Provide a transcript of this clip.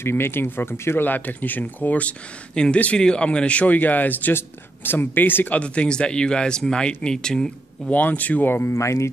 To be making for computer lab technician course. In this video, I'm going to show you guys just some basic other things that you guys might need to want to or might need.